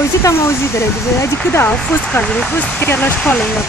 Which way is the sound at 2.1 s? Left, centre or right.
Centre.